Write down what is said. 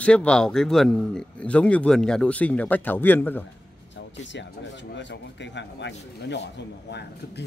Xếp vào cái vườn giống như vườn nhà Đỗ Sinh là Bách Thảo Viên mất rồi. Cháu chia sẻ với chú, cháu có cây hoàng ngọc anh, nó nhỏ thôi mà hoa nó cực kỳ.